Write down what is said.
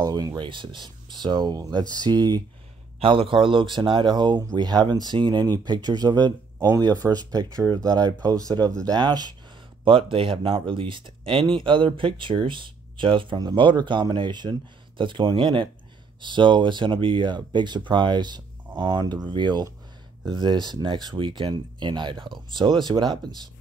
Following races. So let's see how the car looks in Idaho. We haven't seen any pictures of it, only a first picture that I posted of the dash, but they have not released any other pictures just from the motor combination that's going in it. So it's going to be a big surprise on the reveal this next weekend in Idaho. So let's see what happens.